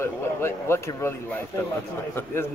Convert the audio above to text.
What can really life throw you? There's